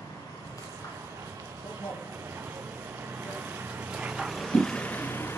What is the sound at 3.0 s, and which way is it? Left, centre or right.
Vehicle, right.